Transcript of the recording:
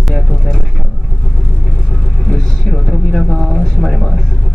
りがとうございました。後ろ扉が閉まります。